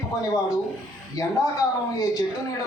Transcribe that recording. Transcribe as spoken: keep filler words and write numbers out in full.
వాడు ఎండాకాలం ఏ చెట్టు నీడ.